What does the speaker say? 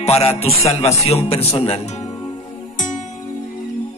Para tu salvación personal.